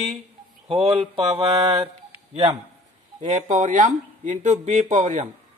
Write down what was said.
Whole power m, a power m into b power m.